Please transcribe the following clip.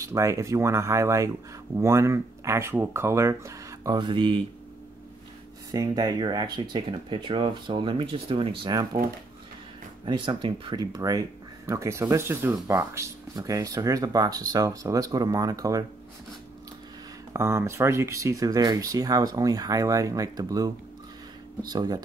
Like if you want to highlight one actual color of the thing that you're actually taking a picture of. So let me just do an example. I need something pretty bright. Okay, so let's just do the box. Okay, so here's the box itself. So let's go to monocolor. As far as you can see through there, you see how it's only highlighting like the blue. So we got